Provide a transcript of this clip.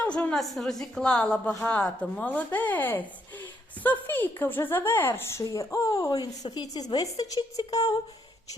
Вже у нас розіклала багато, молодець. Софійка вже завершує. Ой, Софійці вистачить, цікаво.